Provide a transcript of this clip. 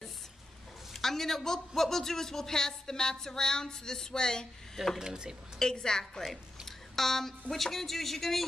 What we'll do is we'll pass the mats around so this way. Don't get on the table. Exactly. What you're gonna do is you're gonna